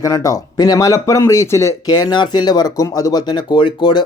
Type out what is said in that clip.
കേട്ടോ. പിന്നെ മലപ്പുറം റീച്ചിൽ KNRCന്റെ വർക്കും അതുപോലെ തന്നെ കോഴിക്കോട്